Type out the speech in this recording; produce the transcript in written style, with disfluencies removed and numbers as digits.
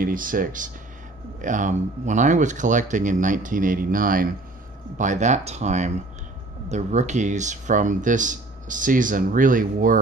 When I was collecting in 1989, by that time, the rookies from this season really were